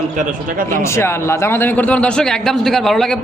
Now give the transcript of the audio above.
1300 টাকা দাম। ইনশাআল্লাহ দামাদামি করতে পারেন দর্শক, একদম যদি কার ভালো লাগে।